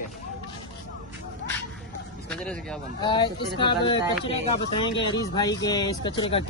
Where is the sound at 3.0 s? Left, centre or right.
Centre.